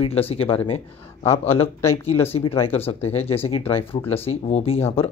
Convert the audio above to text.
लस्सी के बारे में। आप अलग टाइप की लस्सी भी ट्राई कर सकते हैं, जैसे कि ड्राई फ्रूट लस्सी, वो भी यहाँ पर।